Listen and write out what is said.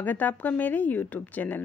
स्वागत है आपका मेरे YouTube channel.